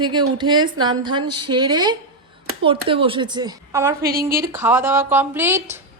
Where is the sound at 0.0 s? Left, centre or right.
Centre.